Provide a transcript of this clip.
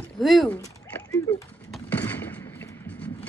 Who?